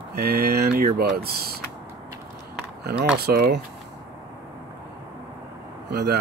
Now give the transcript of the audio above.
And earbuds. And also an adapter.